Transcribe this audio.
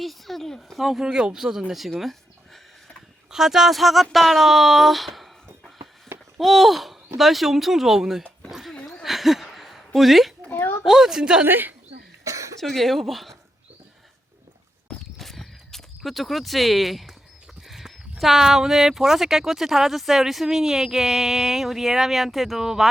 있었는데. 아, 그러게 없어졌네 지금은. 가자, 사과 따러. 오, 날씨 엄청 좋아 오늘. 어디? 오, 진짜네. 저기 애호박. 그렇죠, 그렇지. 자, 오늘 보라 색깔 꽃을 달아줬어요. 우리 수민이에게, 우리 예람이한테도.